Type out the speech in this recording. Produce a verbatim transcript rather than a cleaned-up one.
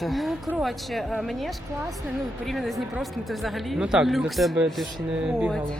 Ну, коротше, е, манеж класний, ну, порівняно з Дніпровським, то взагалі Ну так, для люкс. Тебе ти ж не От. Бігала.